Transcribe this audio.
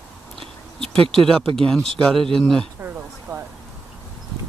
It's picked it up again. It's got it in the turtles, but.